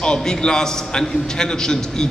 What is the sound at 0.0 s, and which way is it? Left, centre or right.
A man's voice, centre.